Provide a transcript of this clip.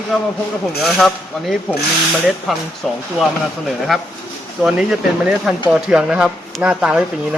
ก็มาพบกับผมแล้วนะครับ วันนี้ผมมีเมล็ดพันธุ์2ตัวมานำเสนอนะครับ ตัวนี้จะเป็นเมล็ดพันธุ์ปอเทืองนะครับ หน้าตาก็จะเป็นอย่างนี้นะ